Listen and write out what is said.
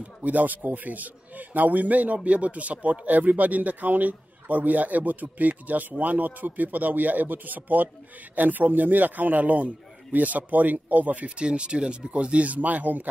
Without school fees. Now, we may not be able to support everybody in the county, but we are able to pick just one or two people that we are able to support. And from Nyamira County alone, we are supporting over 15 students because this is my home.